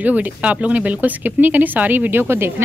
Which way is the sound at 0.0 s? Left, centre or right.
Centre.